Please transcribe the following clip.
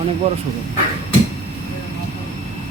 অনেক বড় শোরুম।